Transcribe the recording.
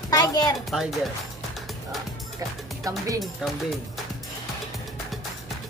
Tiger. Tiger. Kambing. Kambing.